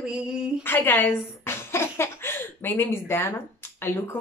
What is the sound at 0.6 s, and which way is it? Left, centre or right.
Speech, left.